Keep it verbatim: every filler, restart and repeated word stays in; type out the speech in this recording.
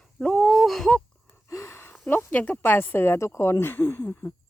รก รกยังกับป่าเสือทุกคน